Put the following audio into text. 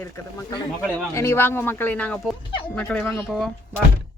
இருக்குது மக்களை. இனி வாங்க மக்களை, நாங்கள் மக்களை வாங்க போவோம். வாங்க.